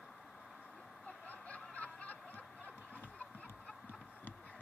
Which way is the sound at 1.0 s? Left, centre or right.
Left.